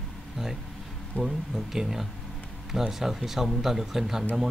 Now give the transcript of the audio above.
Đấy, quấn ngược chiều nha. Rồi sau khi xong chúng ta được hình thành ra.